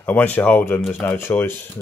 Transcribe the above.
And once you hold them, there's no choice.